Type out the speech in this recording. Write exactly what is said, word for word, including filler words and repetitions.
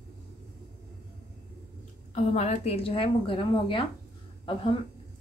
अब हमारा तेल जो है वो गर्म हो गया। अब हम।